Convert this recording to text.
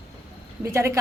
बेचारे।